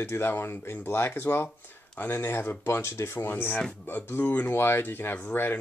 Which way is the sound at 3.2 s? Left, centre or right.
Left.